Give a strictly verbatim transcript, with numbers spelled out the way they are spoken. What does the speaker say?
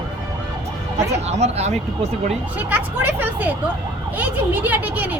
আচ্ছা, আমার আমি একটু প্রশ্ন করি। সে কাজ করে ফেলছে। তো এই যে মিডিয়া ডেকে এনে।